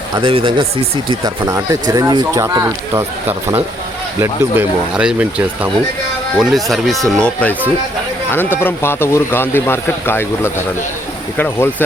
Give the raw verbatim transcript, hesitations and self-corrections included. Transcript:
అదేవిధంగా సీసీటీ తరఫున, అంటే చిరంజీవి చారిటబుల్ ట్రస్ట్ తరఫున బ్లడ్ మేము అరేంజ్మెంట్ చేస్తాము. Only service, no price. Anantapuram పాత ఊరు గాంధీ మార్కెట్ కాయగూరల ధరలు ఇక్కడ హోల్సేల్.